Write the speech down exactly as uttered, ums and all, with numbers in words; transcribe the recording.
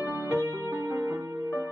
(no speech)